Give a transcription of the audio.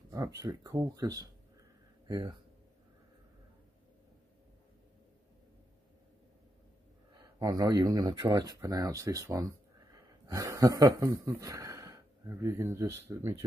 Absolute corkers here. I'm not even going to try to pronounce this one. If you can just let me just.